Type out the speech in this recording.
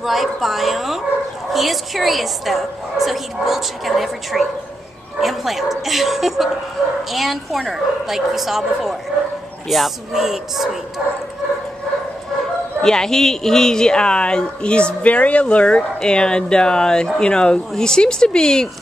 Right by him. He is curious though, so he will check out every tree and plant and corner like you saw before. Yep. Sweet, sweet dog. Yeah, he's very alert, and you know, he seems to be.